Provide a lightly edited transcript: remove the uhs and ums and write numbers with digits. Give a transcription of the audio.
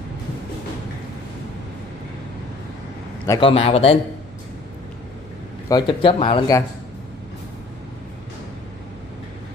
Lại coi màu và tên. Coi chớp chớp màu lên coi.